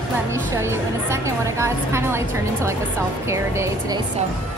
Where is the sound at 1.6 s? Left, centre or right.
Centre.